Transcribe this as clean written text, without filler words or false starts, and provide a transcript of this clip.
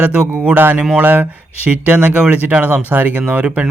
ഒക്കെ കൂടെ അനുമോളെ ഷിറ്റ് എന്നൊക്കെ വിളിച്ചിട്ടാണ് സംസാരിക്കുന്നത്. ഒരു.